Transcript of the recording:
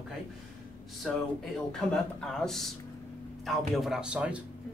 Okay, so it'll come up as I'll be over that side.